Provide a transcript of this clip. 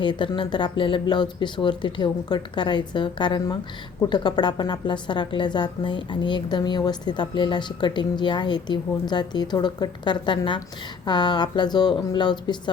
तर नंतर आपल्याला ब्लाऊज पीसवरती ठेवून कट करायचं, कारण मग कुठं कपडा पण आपला सरकला जात नाही आणि एकदम व्यवस्थित आपल्याला अशी कटिंग जी आहे ती होऊन जाते. थोडं कट करताना आपला जो ब्लाऊज पीसचा